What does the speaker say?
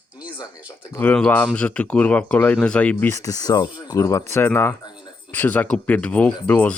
Nie zamierza tego Powiem wam, że to kurwa kolejny zajebisty sok. Kurwa cena przy zakupie dwóch było.